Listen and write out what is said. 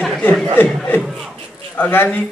Ọ̀gá ní.